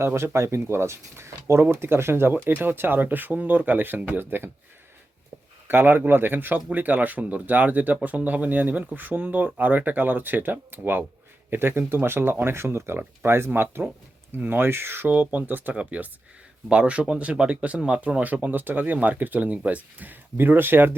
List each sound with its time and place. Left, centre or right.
0.0 s speech: right
5.6 s speech: right